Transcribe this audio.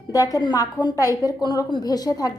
দেখেন মাখন টাইপের কোনো রকম ভেসে থাকবে।